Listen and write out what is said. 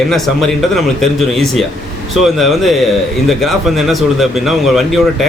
என்ன சம்மரின்றது நம்மளுக்கு தெரிஞ்சிடும் ஈஸியாக. ஸோ இந்த கிராஃப் வந்து என்ன சொல்லுது அப்படின்னா, உங்கள் வண்டியோட.